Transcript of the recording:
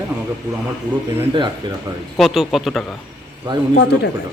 আমাকে আমার পুরো পেমেন্টটাই আটকে রাখা হয়েছে। কত কত টাকা? প্রায় 19 লক্ষ টাকা।